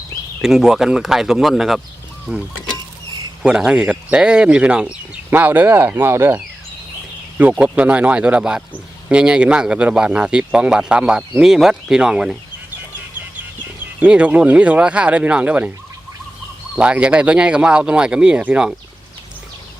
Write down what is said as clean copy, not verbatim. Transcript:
ถึงบวกกันขายสมนนนะครับ พูดนะทั้งนี้ก็เต็มอยู่พี่น้อง มาเอาเด้อ มาเอาเด้อ ลูกกบตัวน้อยๆ ตัวละบาท ใหญ่ๆ ขึ้นมาก็ตัวละบาท 50 2 บาท 3 บาท มีหมดพี่น้องวันนี้ มีทุกรุ่น มีทุกราคาเด้อพี่น้องเด้อวันนี้ หลายอยากได้ตัวใหญ่ก็มาเอา ตัวน้อยก็มีอะพี่น้อง